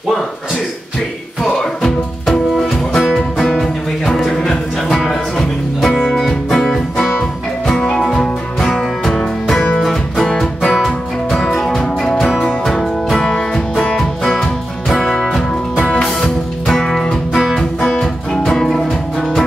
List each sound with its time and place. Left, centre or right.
1.4 s music: centre
16.6 s music: centre
17.3 s music: centre
17.7 s music: centre